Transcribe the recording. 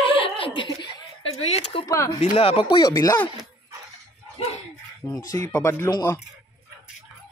Kaguyot ko pa. Bila, pagpuyo bila. Sige, pabadlong ah.